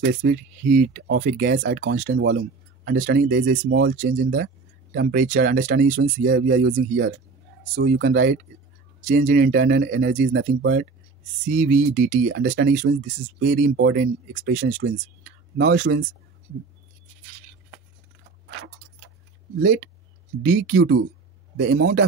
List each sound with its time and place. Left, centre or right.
0.0 s speech: right
3.6 s speech: right
4.9 s speech: right
6.2 s speech: right
9.0 s speech: right
11.4 s speech: right
20.4 s speech: right